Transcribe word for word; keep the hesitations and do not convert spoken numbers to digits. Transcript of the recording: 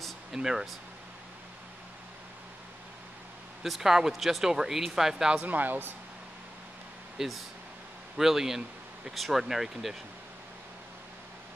And mirrors. This car, with just over eighty-five thousand miles, is really in extraordinary condition.